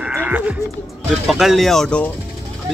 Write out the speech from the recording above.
ये पकड़ लिया ऑटो।